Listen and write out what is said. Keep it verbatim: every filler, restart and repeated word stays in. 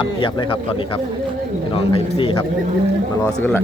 เพียบเลยครับตอนนี้ครับ พี่น้องไทยซี่ครับ มารอซื้อละ